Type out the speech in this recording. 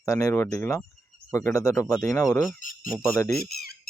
தண்ணீர் ஓட்டிக்கலாம். இப்போ கிட்டத்தட்ட பார்த்திங்கன்னா ஒரு 30 அடி.